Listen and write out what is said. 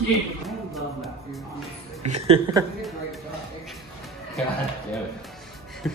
I love Matthew, honestly. You did a great job. God damn it.